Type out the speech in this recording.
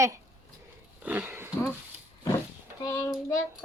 แพงเด็ก